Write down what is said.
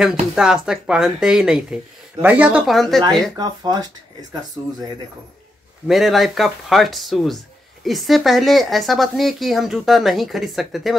हम जूता आज तक पहनते ही नहीं थे, भैया तो पहनते थे। लाइफ का फर्स्ट इसका शूज है, देखो मेरे लाइफ का फर्स्ट शूज। इससे पहले ऐसा बात नहीं है कि हम जूता नहीं खरीद सकते थे,